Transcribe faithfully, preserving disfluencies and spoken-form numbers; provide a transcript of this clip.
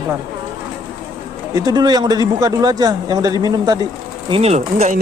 Pelan. Itu dulu yang udah dibuka dulu aja, yang udah diminum tadi. Ini loh, enggak ini.